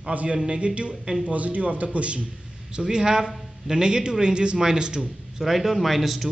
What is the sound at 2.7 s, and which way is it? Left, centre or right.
A man's voice, right.